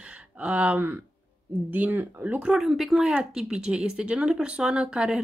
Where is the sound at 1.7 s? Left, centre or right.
Right.